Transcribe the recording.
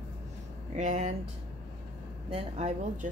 And then I will just